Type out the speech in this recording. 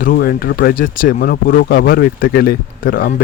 ध्रुव एंटरप्राइजेसचे मनपूर्वक आभार व्यक्त केले. तर.